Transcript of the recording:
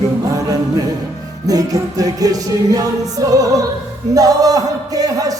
알았네. 내 곁에 계시면서 나와 함께.